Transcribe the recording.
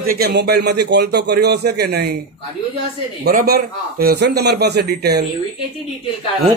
કે મોબાઈલમાંથી કોલ તો કર્યો હશે કે નહીં? કર્યો જ હશે ને. બરાબર, તો હશે ને તમારી પાસે ડિટેલ? એવી કઈથી ડિટેલ? હું.